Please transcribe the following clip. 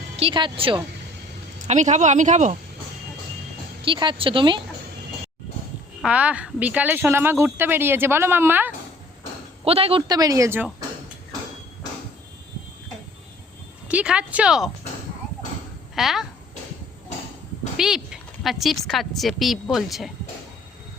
কি খাচ্ছ? আমি খাবো, আমি খাবো। কি খাচ্ছ তুমি? আহ, বিকালে সোনামা ঘুরতে বেরিয়েছে। বলো মাম্মা, কোথায় ঘুরতে বেরিয়েছো? কি খাচ্ছ? হ্যাঁ, পিপ আর চিপস খাচ্ছে, পিপ বলছে।